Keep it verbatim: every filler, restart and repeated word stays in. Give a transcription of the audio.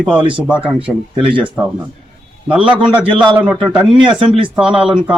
దీపావళి శుభాకాంక్షలు తెలియజేస్తా ఉన్నాను. నల్లగొండ జిల్లాలో ఉన్నటువంటి అన్ని అసెంబ్లీ స్థానాలను.